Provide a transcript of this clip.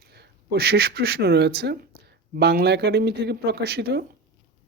শেষ প্রশ্ন রয়েছে, বাংলা একাডেমি থেকে প্রকাশিত।